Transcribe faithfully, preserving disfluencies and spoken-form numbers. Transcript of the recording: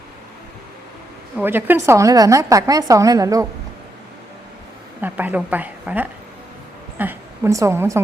โอ้จะขึ้นสองเลยเหรอนั่งตักแม่สองเลยเหรอลูก อ่ะไปลงไปไปละ อ่ะบุญส่งบุญส่ง。